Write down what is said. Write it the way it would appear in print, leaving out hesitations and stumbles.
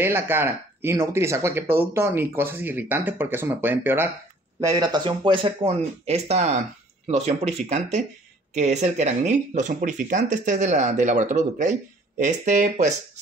De la cara y no utilizar cualquier producto ni cosas irritantes porque eso me puede empeorar. La hidratación puede ser con esta loción purificante que es el Keracnyl, loción purificante. Este es del laboratorio Ducray. Este pues